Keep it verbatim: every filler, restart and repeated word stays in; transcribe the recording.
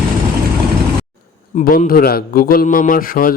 বন্ধুরা, গুগল মামার সহজ।